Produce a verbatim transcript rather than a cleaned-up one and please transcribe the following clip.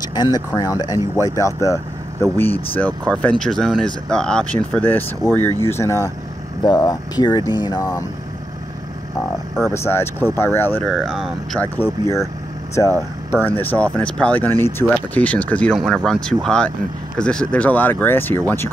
And the crown, and you wipe out the, the weeds. So carfentrazone is an option for this, or you're using uh, the pyridine um, uh, herbicides, clopyralid or um, triclopyr, to burn this off. And it's probably gonna need two applications because you don't wanna run too hot, and because this there's a lot of grass here. Once you